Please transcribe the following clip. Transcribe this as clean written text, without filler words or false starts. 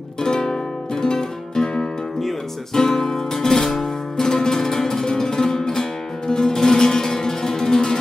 Nuances.